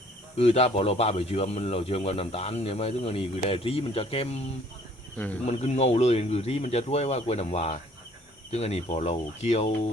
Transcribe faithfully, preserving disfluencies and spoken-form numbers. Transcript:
คือถ้าพอเราป้าไปเชื่อมมันเราเชื่อมกับน้ำตาลเนี่ยไหมถึงอันนี้คือได้สีมันจะเข้ม อืม มันขึ้นเงาเลยคือสีมันจะช่วยว่ากล้วยน้ำว้า ถึงอันนี้พอเราเคี่ยว